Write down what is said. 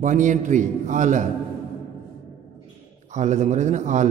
Banyan tree, ಆಲ. ಆಲದ ಮರ, ಇದನ್ನು ಆಲ.